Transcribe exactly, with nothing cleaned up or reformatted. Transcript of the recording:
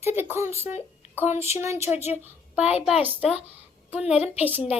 Tabii komşunun, komşunun çocuğu Baybars da bunların peşinden.